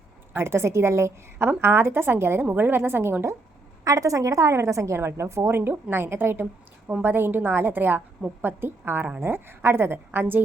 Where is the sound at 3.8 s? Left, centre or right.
Right.